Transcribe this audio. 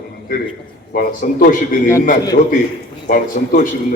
ಅಂತೇಳಿ ಬಹಳ ಸಂತೋಷದಿಂದ, ಇನ್ನ ಜ್ಯೋತಿ ಬಹಳ ಸಂತೋಷದಿಂದ.